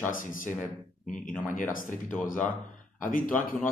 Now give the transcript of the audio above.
Insieme in una maniera strepitosa. Ha vinto anche un